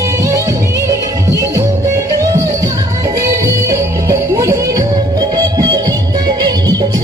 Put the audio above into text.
ये घुंघरू बांध लिए, मुझे।